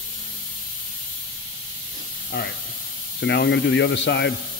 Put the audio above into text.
All right, so now I'm going to do the other side.